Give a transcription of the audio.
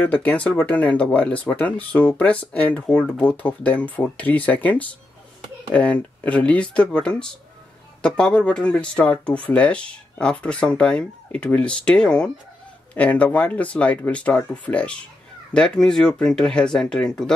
The cancel button and the wireless button. So press and hold both of them for 3 seconds and release the buttons. The power button will start to flash. After some time it will stay on and the wireless light will start to flash. That means your printer has entered into the